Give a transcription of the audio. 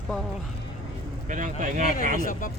ป. ไปนั่งใต้งาขาม สปป.